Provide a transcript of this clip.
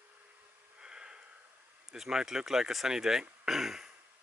This might look like a sunny day.